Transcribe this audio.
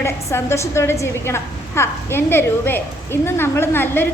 സന്തോഷത്തോടെ ജീവിക്കണം. ഹാ, എന്റെ രൂപേ, ഇന്ന് നമ്മൾ നല്ലൊരു